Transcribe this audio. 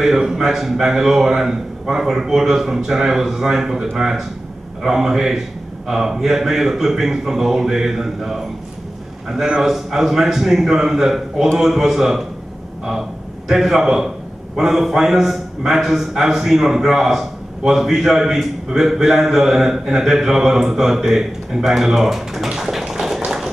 Played a match in Bangalore, and one of our reporters from Chennai was assigned for the match, Ram Mahesh. He had many of the clippings from the old days, and then I was mentioning to him that although it was a dead rubber, one of the finest matches I've seen on grass was Vijay beat Wilander in a dead rubber on the third day in Bangalore. You know?